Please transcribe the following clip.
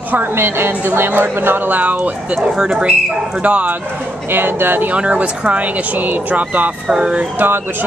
Apartment, and the landlord would not allow her to bring her dog, and the owner was crying as she dropped off her dog, which she